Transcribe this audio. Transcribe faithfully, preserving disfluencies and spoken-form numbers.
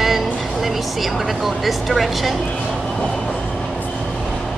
And let me see, I'm gonna go this direction.